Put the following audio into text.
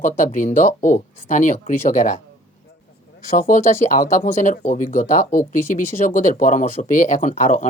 কর্তাবৃন্দ ও স্থানীয় কৃষকেরা। সফল চাষি আলতাফ হোসেনের অভিজ্ঞতা ও কৃষি বিশেষজ্ঞদের পরামর্শ পেয়ে এখন আরও।